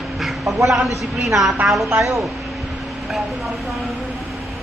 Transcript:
Pag wala kang disiplina, talo tayo.